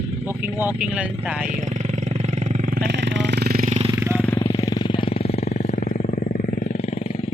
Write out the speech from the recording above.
Walking-walking lang tayo. Ayan o.